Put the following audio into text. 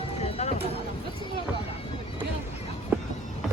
네, 따라가.